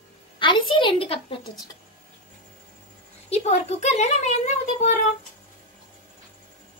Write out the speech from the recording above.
அரிசி 2 கப் எடுத்து வச்சிருக்கேன். இப்போ ஒரு குக்கர்ல நம்ம எண்ணெய் ஊற்ற போறோம்.